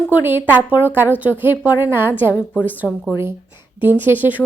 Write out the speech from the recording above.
করি, তারপরও কারো চোখেই পড়ে না যে আমি পরিশ্রম করি। দিন শেষে।